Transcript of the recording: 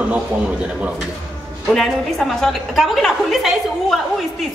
No kwangu hujaniambia unakuja. Unaniuliza maswali. Kabugi, nakuuliza hizi, who is this?